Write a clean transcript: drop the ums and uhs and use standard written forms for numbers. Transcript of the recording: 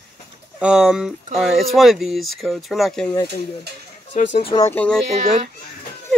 Alright, it's one of these codes. We're not getting anything good. So since we're not getting anything good,